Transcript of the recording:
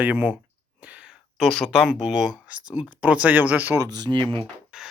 То, що там було. Про це я вже шорт зніму.